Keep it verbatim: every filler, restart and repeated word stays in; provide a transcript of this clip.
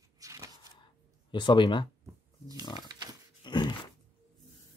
यो सबैमा।